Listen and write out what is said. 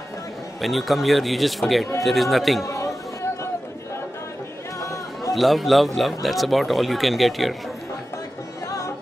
When you come here, you just forget. There is nothing. Love, love, love. That's about all you can get here.